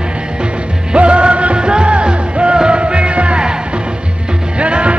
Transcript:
Well, I'm the son of Balaam, and I'm